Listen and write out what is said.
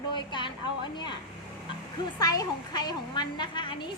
โดยการเอาอันเนี้ย คือไซส์ของใครของมันนะคะ อันนี้